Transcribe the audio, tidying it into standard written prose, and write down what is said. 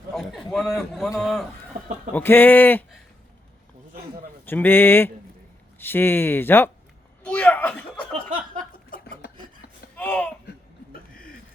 아, 그만해, 그만해. 오케이. 준비. 시작. 뭐야?